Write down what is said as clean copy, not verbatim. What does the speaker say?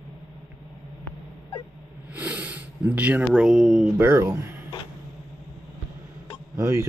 General Barrel. Oh, you